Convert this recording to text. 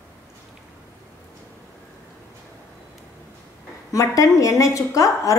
Mutton எண்ணெய் சுக்கா.